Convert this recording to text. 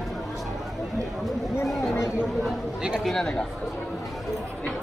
ඒක තියෙන දෙකක්.